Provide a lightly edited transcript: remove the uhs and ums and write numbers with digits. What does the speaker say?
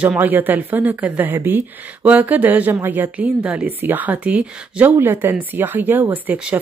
جمعية الفنك الذهبي وكذا جمعية ليندا للسياحة جولة سياحية واستكشاف.